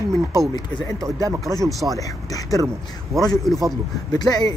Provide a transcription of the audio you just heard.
من قومك. إذا أنت قدامك رجل صالح وتحترمه ورجل له فضله، بتلاقي.